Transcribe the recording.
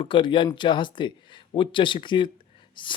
यांच्या हस्ते उच्च शिक्षित.